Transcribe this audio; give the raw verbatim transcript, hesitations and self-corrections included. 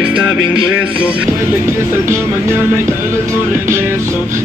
Está bien grueso. Puede que salga mañana y tal vez no regreso.